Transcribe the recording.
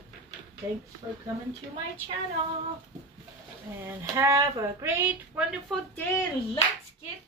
Thanks for coming to my channel. And have a great, wonderful day. And let's get